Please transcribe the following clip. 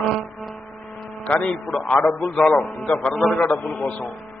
కానీ ఇప్పుడు ఆ డబ్బులు చాలా, ఇంకా ఫర్దర్గా డబ్బుల కోసం.